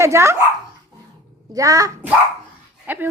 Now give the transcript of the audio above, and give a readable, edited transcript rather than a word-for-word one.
যা যা।